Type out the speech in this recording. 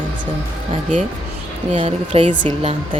So ಹಾಗೆ ಯಾರಿಗೂ price ಇಲ್ಲ ಅಂತ.